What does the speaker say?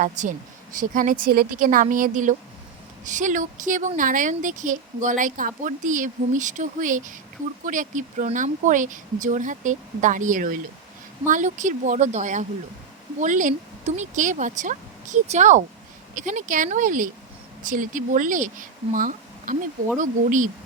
আছেন, সেখানে ছেলেটিকে নামিয়ে দিল। সে লক্ষ্মী এবং নারায়ণ দেখে গলায় কাপড় দিয়ে ভূমিষ্ঠ হয়ে ঠুর করে একটি প্রণাম করে জোড়হাতে দাঁড়িয়ে রইল। মা লক্ষ্মীর বড় দয়া হলো। বললেন, তুমি কে বাছা, কি চাও, এখানে কেন এলে? ছেলেটি বললে, মা, আমি বড় গরিব।